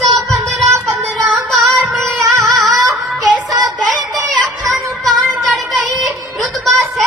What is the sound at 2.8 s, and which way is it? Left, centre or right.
Child singing, right.